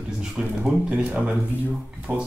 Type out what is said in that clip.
Diesen springenden Hund, den ich einmal in einem Video gepostet